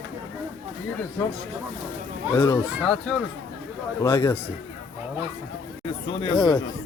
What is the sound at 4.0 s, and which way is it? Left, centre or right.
Speech, centre.